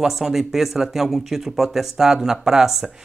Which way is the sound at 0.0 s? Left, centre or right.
Centre.